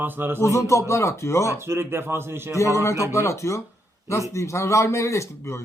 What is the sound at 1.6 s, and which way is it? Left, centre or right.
Speech, right.